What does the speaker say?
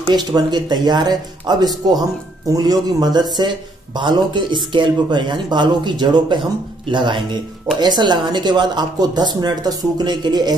Paste बनके तैयार है। अब इसको हम उंगलियों की मदद से बालों के स्कैल्प पर यानी बालों की जड़ों पे हम लगाएंगे और ऐसा लगाने के बाद आपको 10 मिनट तक सूखने के लिए।